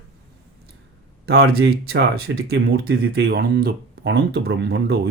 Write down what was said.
তার যে ইচ্ছা সেটিকে মূর্তি দিতেই অনন্ত অনন্ত ব্রহ্মাণ্ড।